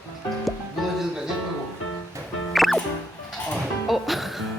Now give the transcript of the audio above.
무너지는 거 아니야? 아이고. 어.